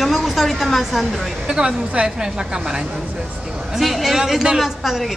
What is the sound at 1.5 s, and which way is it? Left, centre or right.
A woman's voice, centre.